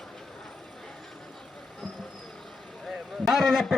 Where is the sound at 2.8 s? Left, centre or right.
Centre.